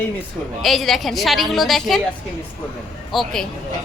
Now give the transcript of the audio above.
এই যে দেখেন শাড়িগুলো দেখেন। আজকে মিস করবেন। ওকে।